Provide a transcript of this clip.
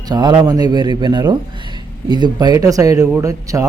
చాలామంది పెరిగిపోయినారు. ఇది బయట సైడ్ కూడా చాలా.